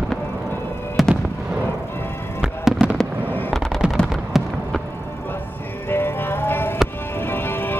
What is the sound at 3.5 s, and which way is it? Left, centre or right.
Gunshot, centre.